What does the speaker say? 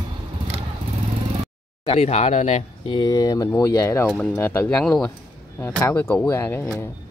Cả đi thợ đâu nè, thì mình mua về ở đâu mình tự gắn luôn à, tháo cái cũ ra cái.